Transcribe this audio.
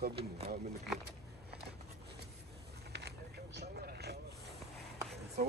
مني منك.